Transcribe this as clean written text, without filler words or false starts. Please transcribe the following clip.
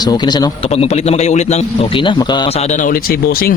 So okay na siya, no? Kapag magpalit naman kayo ulit ng okay na, makamasada na ulit si Bossing.